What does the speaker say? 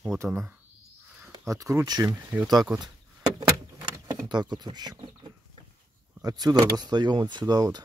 Вот она. Откручиваем и вот так вот. Вот так вот, в общем. Отсюда достаем вот сюда вот.